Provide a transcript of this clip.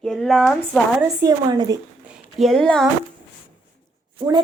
எல்லாம் சுவாரஸ்யமானது. எல்லாம்.